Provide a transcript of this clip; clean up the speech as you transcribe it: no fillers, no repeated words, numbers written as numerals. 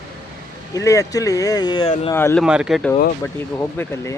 ಇಲ್ಲಿ ಆ್ಯಕ್ಚುಲಿ ಅಲ್ಲಿ market, but ಈಗ ಹೋಗ್ಬೇಕಲ್ಲಿ.